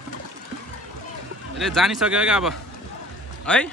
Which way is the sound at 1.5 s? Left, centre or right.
Centre.